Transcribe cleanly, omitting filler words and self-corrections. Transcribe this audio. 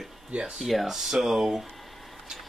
Yes. Yeah. So.